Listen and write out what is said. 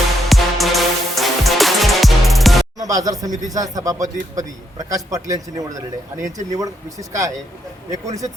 बाजार समितीच्या सभापतीपदी प्रकाश पाटील यांची निवड झालेली आहे आणि यांची निवड विशेष काय आहे, 1900.